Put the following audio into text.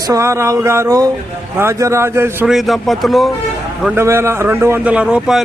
సుహారావు గారు రాజరాజేశ్వరి దంపతులు 2200 రూపాయలు.